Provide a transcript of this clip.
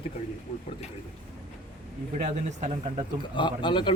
കഴിഞ്ഞു, ഉൾപ്പെടുത്തി കഴിഞ്ഞു. ഇവിടെ അതിന് സ്ഥലം കണ്ടെത്തും. അല്ല.